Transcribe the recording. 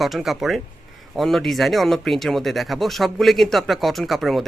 Cotton কাপড়ের অন্য ডিজাইনে অন্য প্রিন্টের মধ্যে দেখাবো। সবগুলো কিন্তু আপনার কটন কাপড়ের মধ্যে।